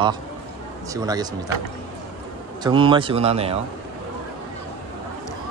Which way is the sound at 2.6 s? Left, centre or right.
Centre.